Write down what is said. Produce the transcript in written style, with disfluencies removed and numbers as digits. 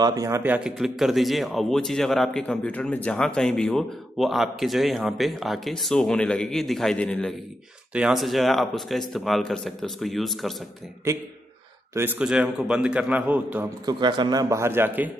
आप यहाँ पे आके क्लिक कर दीजिए और वो चीज़ अगर आपके कंप्यूटर में जहाँ कहीं भी हो वो आपके जो है यहाँ पे आके शो होने लगेगी, दिखाई देने लगेगी। तो यहाँ से जो है आप उसका इस्तेमाल कर सकते हैं, उसको यूज़ कर सकते हैं। ठीक, तो इसको जो है हमको बंद करना हो तो हमको क्या करना है, बाहर जाके।